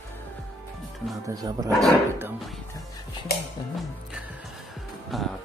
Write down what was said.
Это надо забрать себе домой. Так,